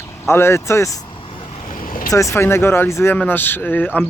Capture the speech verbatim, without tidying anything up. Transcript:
Ale co jest, co jest fajnego, realizujemy nasz y,